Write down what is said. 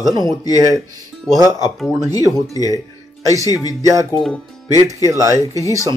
होती है, वह अपूर्ण ही होती है। ऐसी विद्या को पेट के लायक ही।